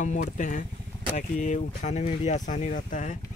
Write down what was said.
मोड़ते हैं ताकि ये उठाने में भी आसानी रहता है।